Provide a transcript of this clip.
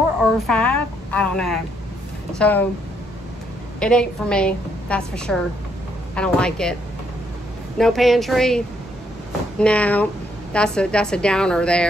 Or 5, I don't know. So it ain't for me, that's for sure. I don't like it. No pantry, no, that's a downer there.